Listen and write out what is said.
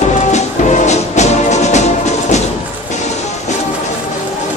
(no speech)